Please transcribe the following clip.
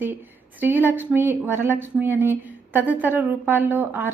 శ్రీలక్ష్మి, వరలక్ష్మి అని తదితర రూపాల్లో.